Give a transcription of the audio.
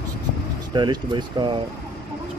Stylist भाई इसका।